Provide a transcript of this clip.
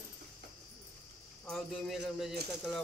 Au dui mi lam le je ka kala.